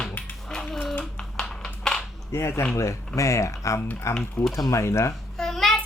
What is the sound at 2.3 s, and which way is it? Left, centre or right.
Speech, left.